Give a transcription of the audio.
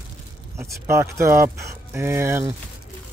It's packed up and.